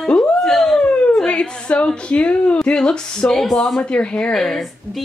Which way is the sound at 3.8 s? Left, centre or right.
Left.